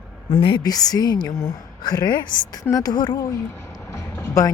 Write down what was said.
В небі синьому хрест над горою.